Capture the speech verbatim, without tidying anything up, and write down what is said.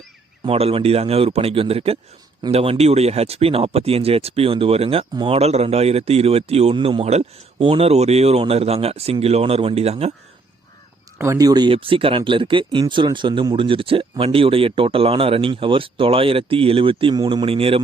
Model வண்டி தாங்க விற்பனைக்கு வந்திருக்கு. இந்த வண்டியுடைய ஹெச்பி நாற்பத்தி அஞ்சு ஹெச்பி வந்து வருங்க. மாடல் ரெண்டாயிரத்தி இருபத்தி ஒன்று மாடல். ஓனர் ஒரே ஒரு ஓனர் தாங்க. சிங்கிள் ஓனர் வண்டி தாங்க. வண்டியுடைய எஃப்சி கரண்ட்டில் இருக்குது. இன்சூரன்ஸ் வந்து முடிஞ்சிருச்சு. வண்டியுடைய டோட்டலான ரன்னிங் ஹவர்ஸ் தொள்ளாயிரத்தி எழுபத்தி மூணு மணி நேரம்.